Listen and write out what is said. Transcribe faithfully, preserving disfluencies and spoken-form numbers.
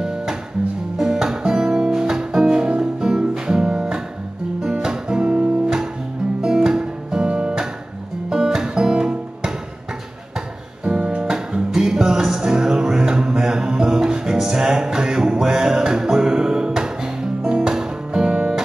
People still remember exactly where they were.